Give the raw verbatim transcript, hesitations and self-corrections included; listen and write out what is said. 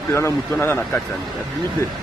Wana moto wana aza na kati ya abimi te.